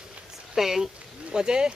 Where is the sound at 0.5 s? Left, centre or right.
Centre.